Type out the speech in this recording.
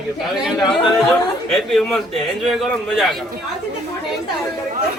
આવતા રહેજો. Happy women's day, enjoy કરો ને મજા કરો.